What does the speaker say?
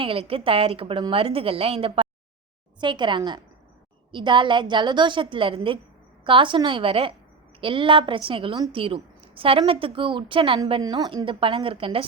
தயாரிக்கப்படும் மருந்துகளில் இந்த சேர்க்குறாங்க. இதால் ஜலதோஷத்துலேருந்து காசநோய் வர எல்லா பிரச்சனைகளும் தீரும். சருமத்துக்கு உற்ற நண்பன்னும் இந்த பனங்கற்கண்டை.